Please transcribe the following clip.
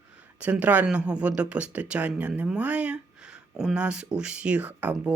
Центрального водопостачання немає. У нас у всіх або